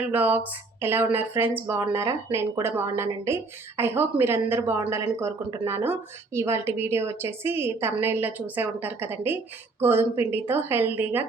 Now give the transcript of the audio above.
Blogs. ఎలా ఉన్నారు friends? బాగున్నారా? నేను కూడా బాగున్నానండి. I hope మీరందరూ బాగుండాలని కోరుకుంటున్నాను. ఇవాళ వీడియో వచ్చేసి తమ్నైల్లో చూసే ఉంటారు కదండి, గోధుమ పిండితో హెల్తీగా.